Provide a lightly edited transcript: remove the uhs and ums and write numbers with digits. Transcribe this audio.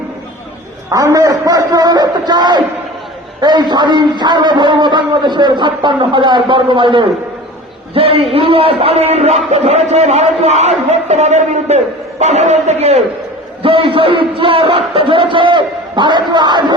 আমরা স্পষ্টভাবে বলতে চাই, এই স্বাধীন সার্বভৌম বাংলাদেশের 56,000 বর্গ মাইলে যেই ইলিয়াস আলীর রক্ত ঝরেছে ভারতীয় আধিপত্যবাদের বিরুদ্ধে কথা বলতে গিয়ে, যেই শহীদ জিয়ার রক্ত ঝরেছে ভারতীয়।